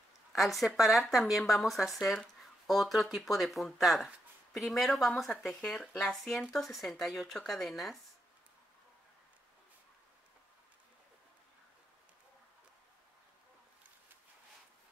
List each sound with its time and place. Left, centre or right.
0.3 s speech: centre